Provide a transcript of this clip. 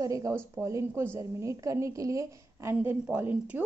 करेगा उस पॉलिन को जर्मिनेट करने के लिए, and then pollen tube.